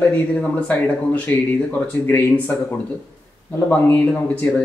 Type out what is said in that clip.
രീതിയിൽ നമ്മൾ സൈഡൊക്കെ ഒന്ന് ഷെയ്ഡ് ചെയ്ത് കുറച്ച് ഗ്രെയിൻസ് ഒക്കെ കൊടുത്ത് നല്ല ഭംഗിയിൽ നമുക്ക്